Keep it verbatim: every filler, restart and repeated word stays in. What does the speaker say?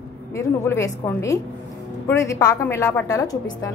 మీరు నువ్వులు వేసుకోండి. ఇప్పుడు ఇది పాకం ఎలా పట్టాలో చూపిస్తాను.